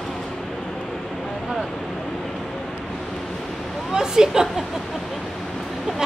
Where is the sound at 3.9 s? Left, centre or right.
Centre.